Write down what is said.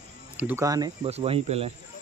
दुकान है, बस वहीं पे है।